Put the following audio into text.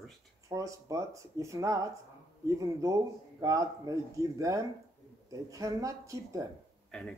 First, but if not, even though God may give them, they cannot keep them. And